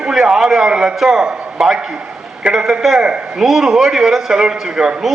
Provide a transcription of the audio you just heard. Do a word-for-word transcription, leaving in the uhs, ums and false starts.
புள்ளி ஆறு ஆறு லட்சம் பாக்கி. கிட்டத்தட்ட நூறு கோடி வரை செலவழிச்சிருக்கிறார்.